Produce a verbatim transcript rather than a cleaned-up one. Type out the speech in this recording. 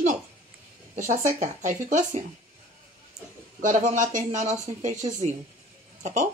De novo. Deixar secar. Aí ficou assim, ó. Agora vamos lá terminar nosso enfeitezinho, tá bom?